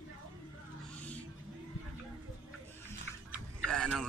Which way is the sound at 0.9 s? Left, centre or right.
Centre.